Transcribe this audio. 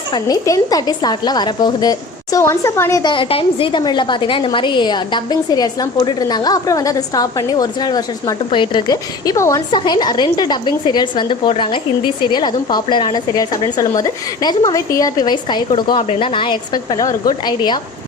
பண்ணி 10:30 ஸ்லாட்டில் வரப்போகுது. So once upon time ஜீ தமிழில் பார்த்தீங்கன்னா இந்த மாதிரி டப்பிங் சீரியல்ஸ்லாம் போட்டுட்டு இருந்தாங்க. அப்புறம் வந்து அதை ஸ்டாப் பண்ணி ஒரிஜினல் வெர்ஷன்ஸ் மட்டும் போயிட்டு இருக்கு. இப்போ ஒன்ஸ் அகைன் ரெண்டு டப்பிங் சீரியல்ஸ் வந்து போடுறாங்க. ஹிந்தி சீரியல், அதுவும் பாப்புலரான சீரியல்ஸ் அப்படின்னு சொல்லும்போது நிஜமாவே டிஆர்பி வைஸ் கை கொடுக்கும் அப்படின்னு தான் நான் எக்ஸ்பெக்ட் பண்ணுற ஒரு குட் ஐடியா.